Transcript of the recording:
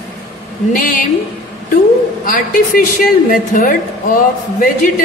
Name two artificial method of vegetable.